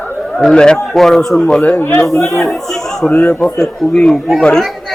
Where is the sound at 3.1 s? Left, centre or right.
Left.